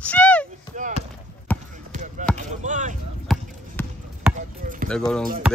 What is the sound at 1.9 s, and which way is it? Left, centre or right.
Basketball bounce, right.